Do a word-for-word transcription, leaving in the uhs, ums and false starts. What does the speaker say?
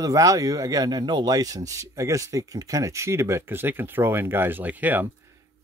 The value, again, and no license, I guess they can kind of cheat a bit because they can throw in guys like him.